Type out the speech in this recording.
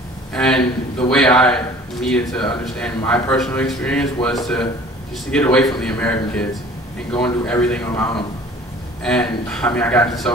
And the way I needed to understand my personal experience was to just to get away from the American kids and go and do everything on my own. And I mean, I got into so